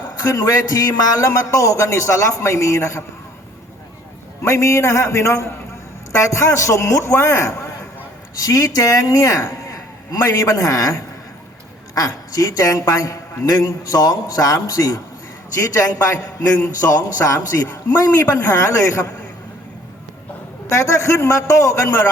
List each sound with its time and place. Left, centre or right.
0.2 s a man's voice: left
4.4 s a man's voice: left
20.7 s a man's voice: left